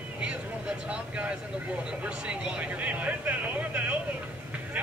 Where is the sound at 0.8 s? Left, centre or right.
Centre.